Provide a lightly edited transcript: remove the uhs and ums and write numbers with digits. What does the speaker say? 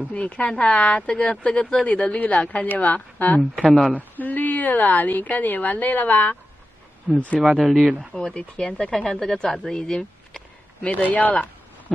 你看它这里的绿了，看见吗？啊，嗯，看到了。绿了，你看你玩累了吧？嗯，这把都绿了。我的天，再看看这个爪子已经没得要了。